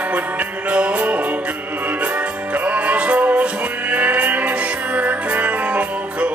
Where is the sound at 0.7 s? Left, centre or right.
Right.